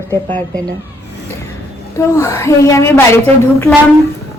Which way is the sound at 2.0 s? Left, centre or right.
Centre.